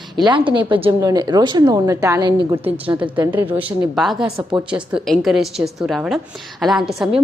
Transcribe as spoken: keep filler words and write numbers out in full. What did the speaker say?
ఇలాంటి నేపథ్యంలోనే రోషన్లో ఉన్న టాలెంట్ని గుర్తించిన అతని తండ్రి రోషన్ని బాగా సపోర్ట్ చేస్తూ, ఎంకరేజ్ చేస్తూ రావడం, అలాంటి సమయం.